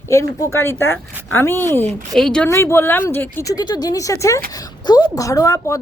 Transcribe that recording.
এর উপকারিতা। আমি এই জন্যই বললাম যে কিছু কিছু জিনিস আছে খুব ঘরোয়া।